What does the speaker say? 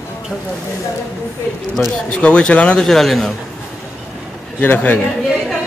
बस इसको आपको चलाना तो चला लेना आप, ये रखा है।